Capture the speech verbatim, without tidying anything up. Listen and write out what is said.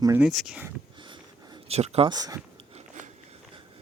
Хмельницький, Черкаси.